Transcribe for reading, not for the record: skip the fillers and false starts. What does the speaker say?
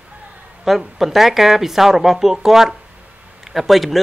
ប៉ុន្តែការពិសោធន៍របស់ពួកគាត់អបិយជំនឿ។